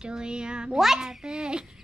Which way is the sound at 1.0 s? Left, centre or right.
Right.